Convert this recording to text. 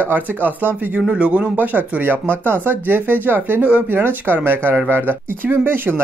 Artık aslan figürünü logonun baş aktörü yapmaktansa CFC harflerini ön plana çıkarmaya karar verdi. 2005 yılına